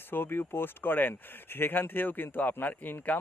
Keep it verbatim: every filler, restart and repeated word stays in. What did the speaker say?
ছবিও পোস্ট করেন, সেখান থেকেও কিন্তু আপনার ইনকাম।